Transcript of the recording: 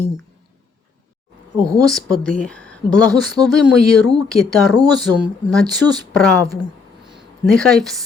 Господи, благослови мої руки та розум на цю справу. Нехай